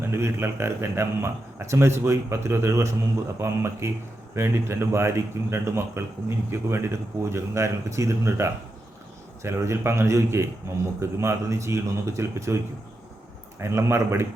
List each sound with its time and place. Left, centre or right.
0.1 s a man's voice: right